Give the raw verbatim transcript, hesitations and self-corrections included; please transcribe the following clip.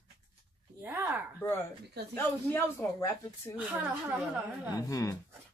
Yeah. Bruh. Because he, that was me. I was gonna wrap it too. Hold on, hold on, hold on, hold on. Mm-hmm.